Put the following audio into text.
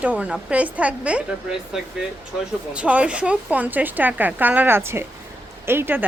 ওড়না। প্রাইস থাকবে? এটার প্রাইস থাকবে 650। 650 টাকা। কালার আছে এইটা।